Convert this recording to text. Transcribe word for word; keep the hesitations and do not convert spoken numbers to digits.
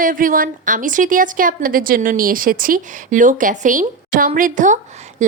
Everyone, আমি স্মৃতি আজকে আপনাদের জন্য নিয়ে এসেছি লো ক্যাফেইন সমৃদ্ধ।